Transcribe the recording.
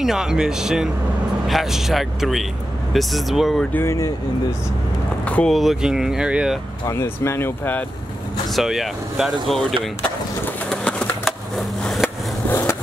Not mission #3. This is where we're doing it, in this cool looking area on this manual pad. So yeah, that is what we're doing.